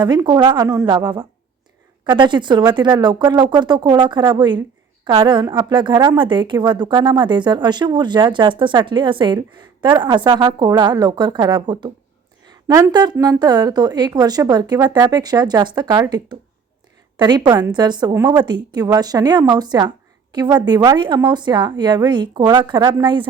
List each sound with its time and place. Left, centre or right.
0.0 s speech: centre